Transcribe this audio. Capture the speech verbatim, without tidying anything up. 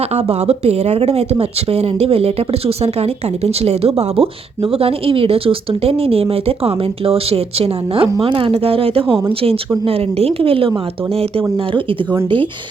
ఆ బాబు పేరు అడగడం అయితే మర్చిపోయానండి. వెళ్ళేటప్పుడు చూసాను కానీ కనిపించలేదు. బాబు నువ్వు కానీ ఈ వీడియో చూస్తుంటే నేనేమైతే కామెంట్లో షేర్ చేయనన్న. అమ్మ నాన్నగారు అయితే హోమం చేయించుకుంటున్నారండి. ఇంక వీళ్ళు మాతోనే అయితే ఉన్నారు. ఇదిగోండి.